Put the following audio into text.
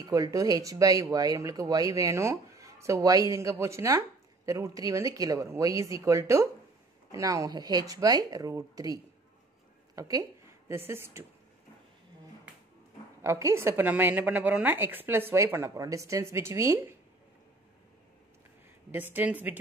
Equal to h by y. நம்மளுக்கு y வேணும். So y எங்கே போச்சுன்னா ரூட் த்ரீ வந்து கீழே வரும். Y is equal to now h by root 3. Okay, this is 2. Okay, so இப்போ நம்ம என்ன பண்ண போகிறோம்னா x plus y பண்ண போகிறோம். Distance between.